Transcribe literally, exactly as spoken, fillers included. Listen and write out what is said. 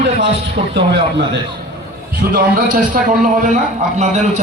First করতে হবে আপনাদের। শুধু আমরা চেষ্টা করলে হবে না, আপনাদেরও।